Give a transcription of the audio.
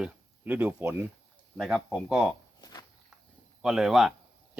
ฤดูฝนนะครับ ผมก็เลยว่า